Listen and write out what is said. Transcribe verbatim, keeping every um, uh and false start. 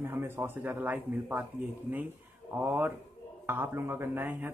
हमें सौ से ज़्यादा लाइक मिल पाती है कि नहीं। और आप लोग अगर नए हैं।